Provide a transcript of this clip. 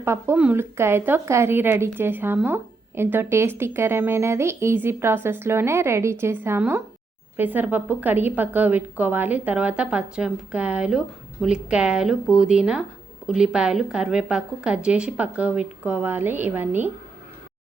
పప్పు ములక్కాయతో curry ready చేసాము. ఎంతో టేస్టీకరమైనది, ఈజీ ప్రాసెస్లోనే రెడీ చేసాము. పెసరపప్పు కడిగి పక్కకు పెట్టుకోవాలి. తర్వాత పచ్చిమిరపకాయలు, ములక్కాయలు, పుదీనా, ఉల్లిపాయలు, కరివేపాకు కట్ చేసి పక్కకు పెట్టుకోవాలి. ఇవన్నీ.